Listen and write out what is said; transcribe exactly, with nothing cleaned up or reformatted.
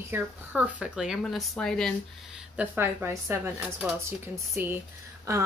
Here perfectly. I'm gonna slide in the five by seven as well so you can see. Um,